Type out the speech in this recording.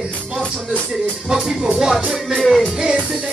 March on the city, my people watch with me. Hands in the